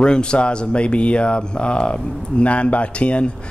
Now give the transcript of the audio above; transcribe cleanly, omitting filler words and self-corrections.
Room size of maybe 9 by 10.